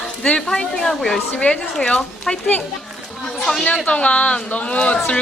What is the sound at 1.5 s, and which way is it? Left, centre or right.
Speech, left.